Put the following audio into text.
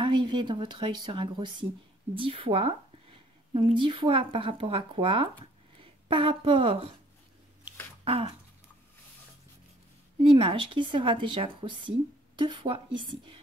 Arriver dans votre œil sera grossi 10 fois. Donc 10 fois par rapport à quoi? Par rapport à l'image qui sera déjà grossie 2 fois ici.